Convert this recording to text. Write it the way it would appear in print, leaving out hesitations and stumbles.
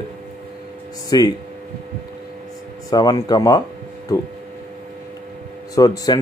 C 7, 2. So.